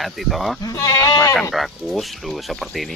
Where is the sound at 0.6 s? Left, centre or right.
Left.